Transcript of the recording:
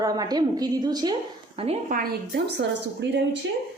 માટે મૂકી દીધું છે અને પાણી એકદમ સરસ ઉકળી રહ્યું છે.